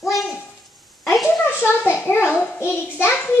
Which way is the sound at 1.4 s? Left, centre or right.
Left.